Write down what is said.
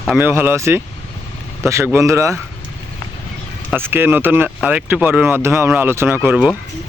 আমিও ভালো আছি। দর্শক বন্ধুরা, আজকে নতুন আরেকটি পর্বের মাধ্যমে আমরা আলোচনা করব।